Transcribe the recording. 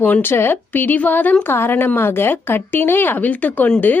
போன்ற பிடிவாதம் காரணமாக கட்டினை அவிழ்த்து கொண்டு